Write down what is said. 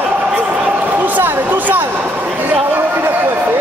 Tú sabes, tú sabes. Tira abajo, tira fuerte.